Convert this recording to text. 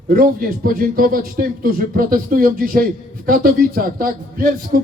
Również podziękować tym, którzy protestują dzisiaj w Katowicach, tak, w Bielsku.